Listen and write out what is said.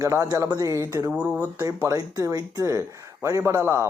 வெங்கடாஜலபதி திருவுருவத்தை படைத்து வைத்து வழிபடலாம்.